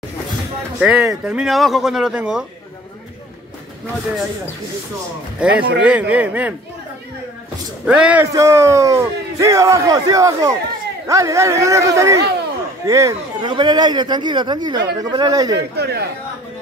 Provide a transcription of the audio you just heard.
Termina abajo cuando lo tengo. Eso, bien, bien, bien. ¡Eso! ¡Sigo abajo, sigo abajo! Dale, dale, no dejo salir. Bien, recupera el aire, tranquilo, tranquilo, recupera el aire.